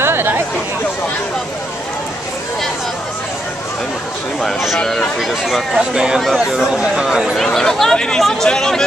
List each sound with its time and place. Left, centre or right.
0.0 s chatter: right
4.8 s speech: centre
5.8 s speech: centre
7.3 s speech: centre